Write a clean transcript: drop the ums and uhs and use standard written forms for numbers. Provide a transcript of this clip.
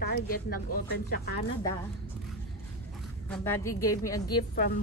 Target nag-open sa Canada. Somebody gave me a gift from